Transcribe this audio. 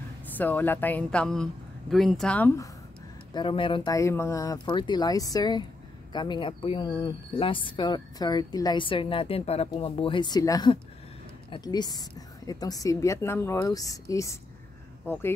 So, wala tayong thumb, green thumb. Pero meron tayong mga fertilizer. Coming up po yung last fertilizer natin para po mabuhay sila. At least, itong si Vietnam Rose is okay.